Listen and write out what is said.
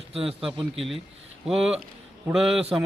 स्थापन केली व पुढं.